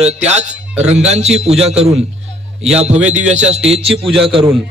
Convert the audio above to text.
त्याच रंगांची पूजा करून, या भव्य दिव्याच्या स्टेजची पूजा करून.